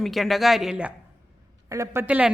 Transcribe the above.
വിഷമിക്കേണ്ട കാര്യമില്ല, എളുപ്പത്തിൽ.